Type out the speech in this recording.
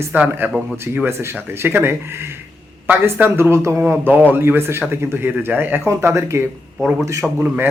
পাকিস্তান এবং হচ্ছে ইউএস এর সাথে। সেখানে পাকিস্তান দুর্বলতম দল ইউএস এর সাথে কিন্তু হেরে যায়। এখন তাদেরকে পরবর্তী সবগুলো ম্যাচ